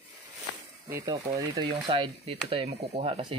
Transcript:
Dito yung side, dito tayo magkukuha kasi.